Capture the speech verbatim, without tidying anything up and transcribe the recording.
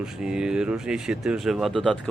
Różni, różni się tym, że ma dodatkowo.